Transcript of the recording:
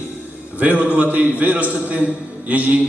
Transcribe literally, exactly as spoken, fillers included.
Вигодувати і виростити її.